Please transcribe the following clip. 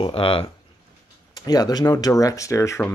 Yeah, there's no direct stairs from